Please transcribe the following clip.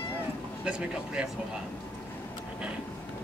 Let's make a prayer for her.